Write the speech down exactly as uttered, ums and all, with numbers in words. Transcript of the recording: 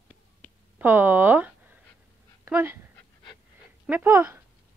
Paw. Come on. Come here, Paw.